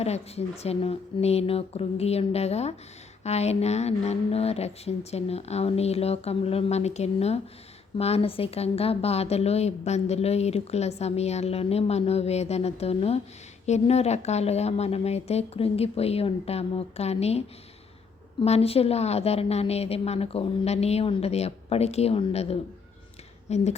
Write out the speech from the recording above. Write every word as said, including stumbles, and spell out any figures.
రక్షించెను. నేను కృంగియుండగా ఆయన నన్ను రక్షించెను. అవును, ఈ లోకంలో మనకెన్నో మానసికంగా బాధలు, ఇబ్బందులు, ఇరుకుల సమయాల్లోనూ మనోవేదనతోనూ ఎన్నో రకాలుగా మనమైతే కృంగిపోయి ఉంటాము. కానీ మనుషుల ఆదరణ అనేది మనకు ఉండనే ఉండదు, ఎప్పటికీ ఉండదు. ఎందుకు?